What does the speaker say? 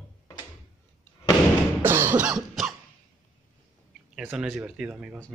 Esto no es divertido, amigos.